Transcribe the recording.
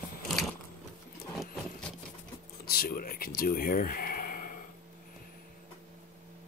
Let's see what I can do here.